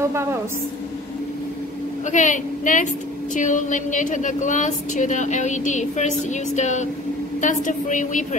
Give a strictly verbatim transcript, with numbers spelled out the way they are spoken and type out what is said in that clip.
No bubbles. Okay, next to laminate the glass to the L E D. First, use the dust-free wiper.